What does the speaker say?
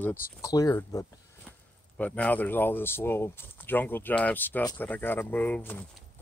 It's cleared, but now there's all this little jungle jive stuff that I got to move and